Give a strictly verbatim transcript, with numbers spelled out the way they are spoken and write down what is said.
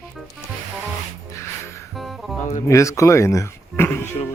Jest kolejny.